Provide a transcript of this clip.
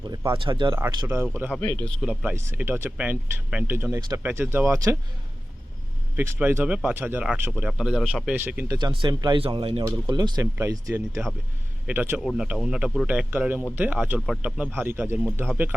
করে, 5800 টাকা করে হবে এই ড্রেসগুলো প্রাইস। এটা হচ্ছে প্যান্ট, প্যান্টের জন্য এক্সট্রা প্যাচেস দেওয়া আছে। ফিক্সড প্রাইস হবে 5800 করে। আপনারা যারা শপে এসে কিনতে চান সেম প্রাইস, অনলাইনে অর্ডার করলেও সেম প্রাইস দিয়ে নিতে হবে। এটা হচ্ছে ওড়নাটা, ওড়নাটা পুরোটা এক কালারের মধ্যে, আঁচল পাটটা আপনার ভারী কাজের মধ্যে হবে।